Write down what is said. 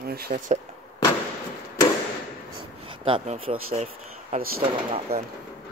Shut it. That don't feel safe. I just stood on that then.